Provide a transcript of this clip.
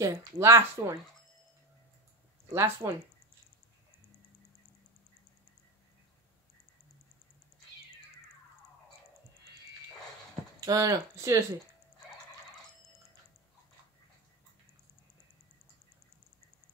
Okay, last one. Last one. No, no, no, seriously.